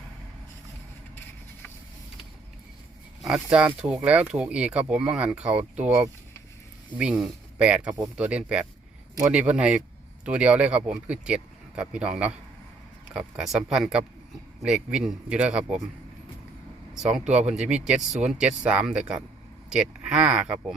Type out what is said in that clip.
อาจารย์ถูกแล้วถูกอีกครับผมบางหันเข่าตัว วิ่ง8ครับผมตัวเด่น8งวดนี้เพิ่นให้ตัวเดียวเลยครับผมคือ7ครับพี่น้องเนาะ ครับก็สัมพันธ์กับ เลขวินอยู่เด้อครับผม สองตัวเพิ่นจะมี70 73แต่กับ75ครับผม